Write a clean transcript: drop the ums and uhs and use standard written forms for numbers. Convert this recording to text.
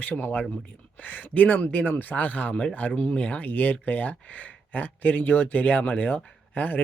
வாழ முடியும். தினம் தினம் சாகாமல் அருமையாக இயற்கையாக தெரிஞ்சோ தெரியாமலையோ.